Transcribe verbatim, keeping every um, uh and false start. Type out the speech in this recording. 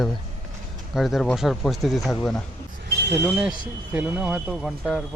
গাড়িতে আর বসার পরিস্থিতি থাকবে না। সেলুনে এসেছি, সেলুনেও হয়তো ঘন্টার।